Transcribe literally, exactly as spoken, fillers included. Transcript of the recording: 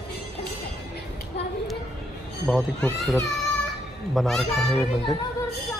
बहुत ही खूबसूरत बना रखा है ये मंदिर।